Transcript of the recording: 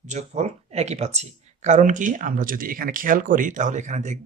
যোগফল একই পাচ্ছি। কারণ কি, আমরা যদি এখানে খেয়াল করি তাহলে এখানে দেখব।